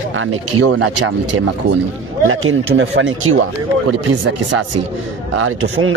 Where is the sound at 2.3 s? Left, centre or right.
Right.